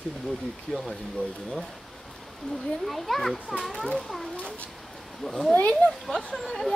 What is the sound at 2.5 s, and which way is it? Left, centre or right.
A child's voice, centre.